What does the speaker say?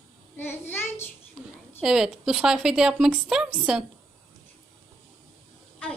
Neden çıkayım bence? Evet, bu sayfayı da yapmak ister misin?